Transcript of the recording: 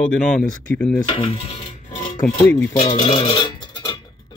It on is keeping this from completely falling off.